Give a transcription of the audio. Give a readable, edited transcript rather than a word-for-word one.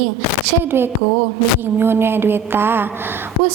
ချိတ်ဒွေကို မယိင်မျိုးနွယ်ဒွေတာ ဝု